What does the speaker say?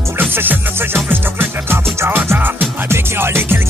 I beg you all.